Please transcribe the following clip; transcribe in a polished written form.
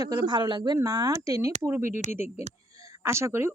আশা করি ভালো লাগবে, না টেনে পুরো ভিডিওটি দেখবেন। আশা করি।